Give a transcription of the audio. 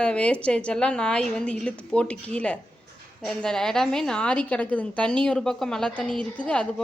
Wastage எல்லாம் நாய் வந்து இழுத்து போட்டு கீழே இந்த இடமே நாறி கிடக்குதுங்க. தண்ணி ஒரு பக்கம் மழை தண்ணி இருக்குது, அது.